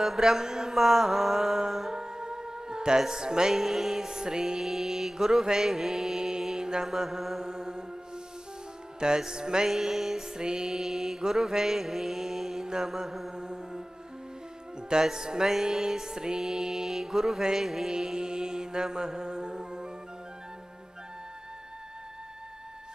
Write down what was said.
બ્રહ્મા તસ્મૈ શ્રી ગુરુવે નમઃ. તસ્મૈ શ્રી ગુરુવે નમઃ. તસ્મૈ શ્રી ગુરુવે નમઃ.